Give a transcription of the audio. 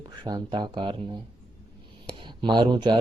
શાંતાકારને. મારું.